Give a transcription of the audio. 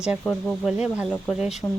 করব বলে ভালো করে সুন্দর।